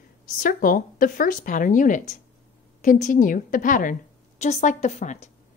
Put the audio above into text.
Circle the first pattern unit. Continue the pattern, just like the front.